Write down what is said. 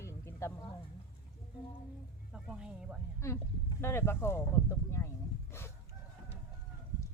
กินตำบักหุ่ง ปลาควงแหบ่เนี่ย ได้เลยปลาโขผมตุกใหญ่นี่